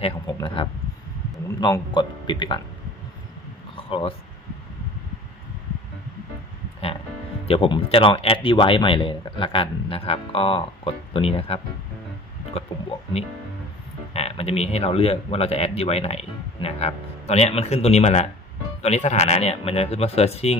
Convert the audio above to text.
ใช่ของผมนะครับ ผมลองกดปิดไปก่อน close เดี๋ยวผมจะลอง add device ใหม่เลยละกันนะครับ ก็กดตัวนี้นะครับ กดปุ่มบวกนี้มันจะมีให้เราเลือกว่าเราจะ add device ไหนนะครับ ตอนนี้มันขึ้นตัวนี้มาแล้ว ตอนนี้สถานะเนี่ยมันจะขึ้นว่า searching.